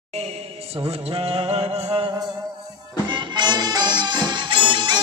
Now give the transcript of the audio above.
सोचा था।